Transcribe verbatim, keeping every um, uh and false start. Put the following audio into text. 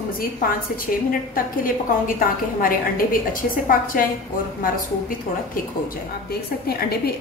मज़ीद पाँच से छः मिनट तक के लिए पकाऊंगी ताकि हमारे अंडे भी अच्छे से पक जाएं और हमारा सूप भी थोड़ा थिक हो जाए। आप देख सकते हैं अंडे भी।